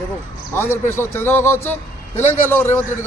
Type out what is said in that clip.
ఆంధ్రప్రదేశ్లో చంద్రబాబు కావచ్చు, తెలంగాణలో రేవంత్ రెడ్డి.